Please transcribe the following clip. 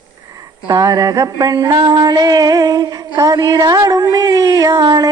താരകപ്പെണ്ണാളെ കതിരാടും മിഴിയാളെ.